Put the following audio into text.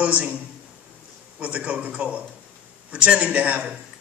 Posing with the Coca-Cola, pretending to have it.